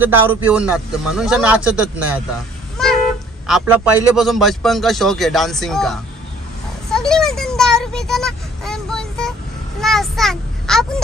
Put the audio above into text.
दारू पिऊन नाचत, म्हणून नाचतच नाही आता. आपला पहिलेपासून बचपन का शौक आहे डान्सिंग का. सगळी बोलतात दारू पिताना बोलतात नाचतान आपण.